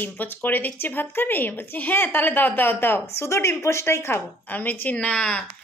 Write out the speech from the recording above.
ডিম পোচ করে দিচ্ছি, ভাত খাবি? বলছি হ্যাঁ, তাহলে দাও দাও দাও, শুধু ডিম পোচটাই খাবো। আমি বলছি না।